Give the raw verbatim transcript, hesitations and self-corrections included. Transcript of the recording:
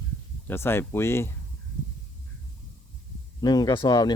จะใส่ปุ๋ย หนึ่งกระสอบนี่